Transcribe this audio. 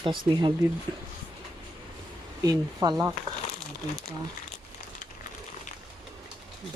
Tas ni Habib in Falak. Diba?